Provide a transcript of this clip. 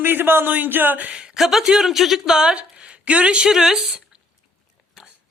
Mihriban Oyuncağı. Kapatıyorum çocuklar. Görüşürüz.